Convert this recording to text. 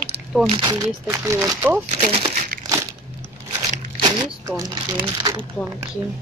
Тонкие, есть такие вот толстые, а есть тонкие. Беру тонкие.